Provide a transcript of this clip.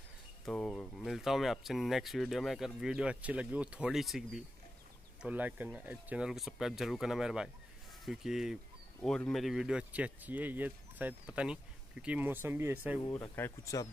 तो मिलता हूँ मैं आपसे नेक्स्ट वीडियो में। अगर वीडियो अच्छी लगी हो थोड़ी सी भी तो लाइक करना, चैनल को सब्सक्राइब जरूर करना मेरे भाई, क्योंकि और मेरी वीडियो अच्छी अच्छी है। ये शायद पता नहीं, क्योंकि मौसम भी ऐसा ही वो रखा है कुछ आप।